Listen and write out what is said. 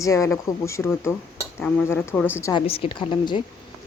जेवायला खूप उशीर होतो, त्यामुळे जरा थोडंसं चहा बिस्किट खाल्लं म्हणजे.